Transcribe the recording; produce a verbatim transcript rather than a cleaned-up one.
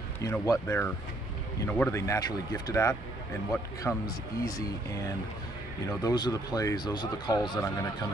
You know, what they're, you know, what are they naturally gifted at and what comes easy. And, you know, those are the plays, those are the calls that I'm gonna come